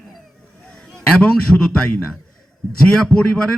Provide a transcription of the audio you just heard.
এবং শুধু তাই না, জিয়া পরিবারের।